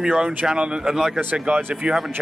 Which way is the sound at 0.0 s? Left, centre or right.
Centre.